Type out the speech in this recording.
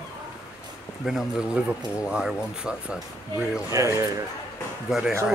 Been on the Liverpool Eye once, that's a real high. Yeah. Very high.